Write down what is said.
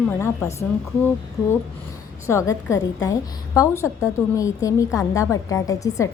मनापासून खूप खूप स्वागत करीत आहे. पाहू शकता तुम्ही, इथे मी कांदा बटाट्याची चटणी.